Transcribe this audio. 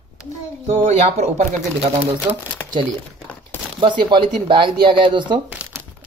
तो यहाँ पर ओपन करके दिखाता हूँ दोस्तों। चलिए, बस ये पॉलीथीन बैग दिया गया है दोस्तों।